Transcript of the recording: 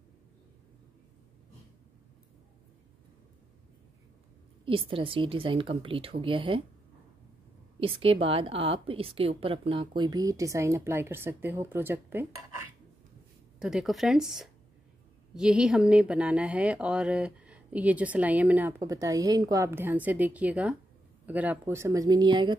इस तरह से ये डिज़ाइन कंप्लीट हो गया है। इसके बाद आप इसके ऊपर अपना कोई भी डिज़ाइन अप्लाई कर सकते हो प्रोजेक्ट पे। तो देखो फ्रेंड्स, यही हमने बनाना है और ये जो सिलाइयाँ मैंने आपको बताई है इनको आप ध्यान से देखिएगा। अगर आपको समझ में नहीं आएगा।